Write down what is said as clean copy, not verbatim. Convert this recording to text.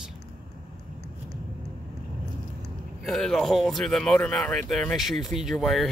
There's a hole through the motor mount right there. Make sure you feed your wire